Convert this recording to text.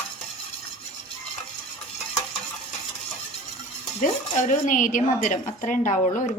ഇത് ഒരു നേരിയ മധുരം അത്രേ ഉണ്ടാവുള്ളൂ.